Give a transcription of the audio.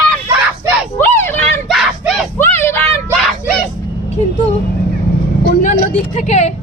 Justice! We want justice! We want justice! কিন্তু অন্যান্য দিক থেকে।